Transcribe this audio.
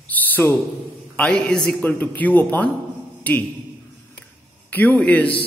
So I is equal to Q upon T. Q is